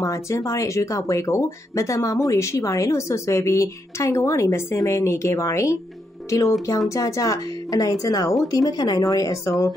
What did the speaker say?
မှာကျင်းပတဲ့ရွေးကောက်ပွဲကိုမတန်မာမှုတွေရှိပါတယ်လို့စွပ်စွဲပြီးထိုင်ခုံကနေမစင်းမဲနေခဲ့ပါတယ်။ဒီလိုပြောင်ကြကြအနိုင်ကျင့်တာကိုတီးမခံနိုင်တော့တဲ့အဆုံး။